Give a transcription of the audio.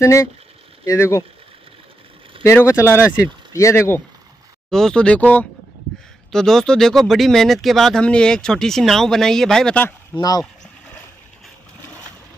ने ये देखो पैरों को चला रहा है सिर्फ। ये देखो दोस्तों, देखो तो दोस्तों देखो, बड़ी मेहनत के बाद हमने एक छोटी सी नाव बनाई है। भाई बता नाव।